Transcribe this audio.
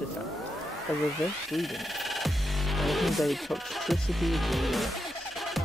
Attack, a reverse reading, and I can Toxtricity VMAX.